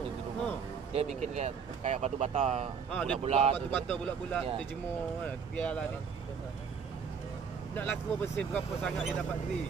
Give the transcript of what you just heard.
Di rumah. Dia bikin kayak batu bata, Ha, dia bulat-bulat. Batu bata bulat-bulat, terjemur kan, tepi jalan ni. Nak laku berapa sen, berapa sangat dia dapat duit.